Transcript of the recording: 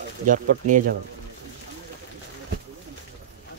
ঝটপট নিয়ে যাবেন।